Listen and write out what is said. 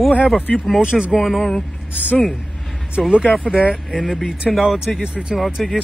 We'll have a few promotions going on soon. So look out for that, and it'll be $10 tickets, $15 tickets.